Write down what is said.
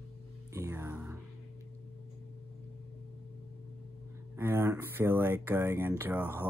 Yeah. I don't feel like going into a whole